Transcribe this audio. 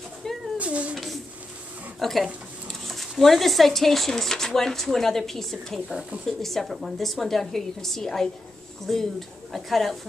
Okay. One of the citations went to another piece of paper, a completely separate one. This one down here, you can see I cut out from